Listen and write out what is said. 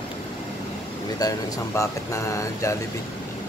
Bili tayo ng isang bucket na Jollibee.